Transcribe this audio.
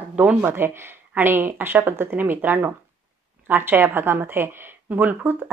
2मध्ये. आणि अशा पद्धतीने मित्रांनो, आजच्या या भागामध्ये मूलभूत.